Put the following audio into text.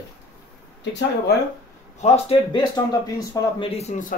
ठिक छ, यो भयो। First aid based on the principle of medicine.